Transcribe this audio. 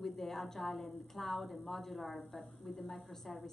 With the agile and cloud and modular, but with the microservice.